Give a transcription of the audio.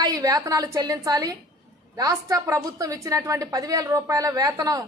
ఈ వేతనాలు చెల్లించాలి. రాష్ట్ర ప్రభుత్వం ఇచ్చినటువంటి 10,000 రూపాయల వేతనం.